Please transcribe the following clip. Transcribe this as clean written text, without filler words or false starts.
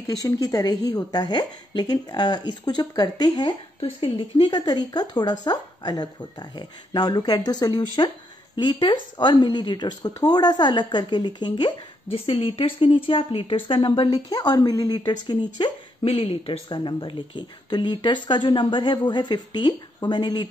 की तरह ही होता है, लेकिन इसको जब करते हैं तो इसके लिखने का तरीका थोड़ा सा अलग होता है। Now look at the solution. Litres और मिलीलीटर्स को थोड़ा सा अलग करके लिखेंगे, जिससे लीटर्स के नीचे आप लीटर्स का नंबर लिखें और मिलीलीटर्स के नीचे मिलीलीटर्स का नंबर लिखें। तो लीटर्स का जो नंबर है वो है 15, वो मैंने।